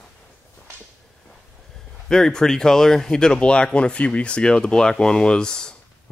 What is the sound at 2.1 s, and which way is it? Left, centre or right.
Speech, centre.